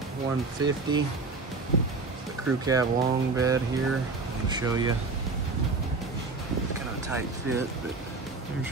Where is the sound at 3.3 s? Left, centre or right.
Centre.